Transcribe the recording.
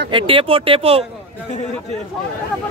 এ টেপো টেপো।